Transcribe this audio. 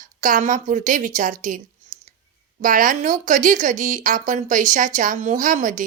कामापुरते विचारतील. बाळांनो, कधी कधी आपण पैशाच्या मोहामध्ये.